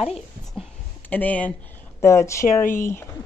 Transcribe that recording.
It. And then the cherry.